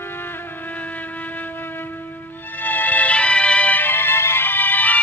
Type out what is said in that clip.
(no speech)